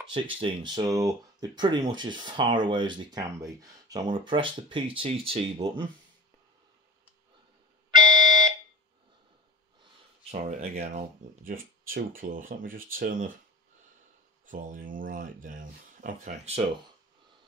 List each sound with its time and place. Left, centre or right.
0.1 s speech: centre
7.9 s alarm: centre
10.3 s speech: right
14.4 s speech: right